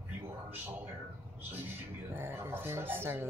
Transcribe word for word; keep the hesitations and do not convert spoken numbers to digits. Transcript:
You are her sole heir, so you do get That is very startling.